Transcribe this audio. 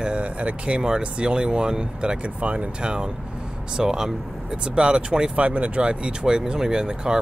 At a Kmart. It's the only one that I can find in town. So it's about a 25-minute drive each way. It means I'm going to be in the car.